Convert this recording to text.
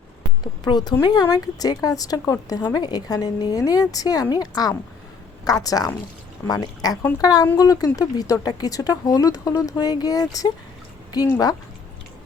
তো প্রথমেই আমাকে যে কাজটা করতে হবে, এখানে নিয়ে নিয়েছি আমি আম, কাঁচা আম। মানে এখনকার আমগুলো কিন্তু ভিতরটা কিছুটা হলুদ হলুদ হয়ে গিয়েছে কিংবা